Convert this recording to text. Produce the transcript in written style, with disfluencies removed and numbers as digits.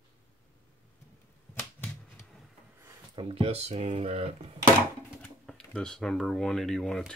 I'm guessing that this number 181 of